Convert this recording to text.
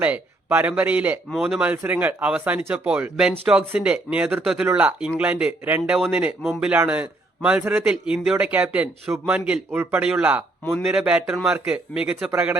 പരമ്പരയിലെ 3 മത്സരങ്ങൾ അവസാനിച്ചപ്പോൾ ബെൻ സ്റ്റോക്സിന്റെ നേതൃത്വത്തിലുള്ള ഇംഗ്ലണ്ട് 2-1 മുമ്പിലാണ്. മത്സരത്തിൽ ഇന്ത്യയുടെ ക്യാപ്റ്റൻ ശുഭ്മാൻ ഗിൽ ഉൾപ്പെടെയുള്ള മുൻനിര ബാറ്റർമാർക്ക് മികച്ച പ്രകടനം.